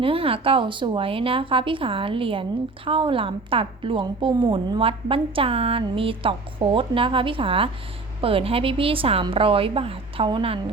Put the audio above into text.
เนื้อหาเก่าสวยนะคะพี่ขาเหรียญข้าวหลามตัดหลวงปู่หมุนวัดบ้านจานมีตอกโค้ดนะคะพี่ขาเปิดให้พี่ๆ300 บาทเท่านั้น